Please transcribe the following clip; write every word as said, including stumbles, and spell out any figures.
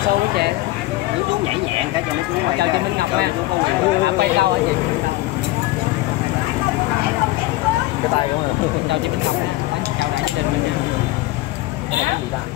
Xô của chị. Chú chú nhảy nhẹ cái cho mấy chú quay. Chào chị Minh Ngọc nha. À, quay câu hả chị? Cái tay đúng không? Chào chị Minh Ngọc nha. Chào đại gia đình mình nha. Cái gì ta?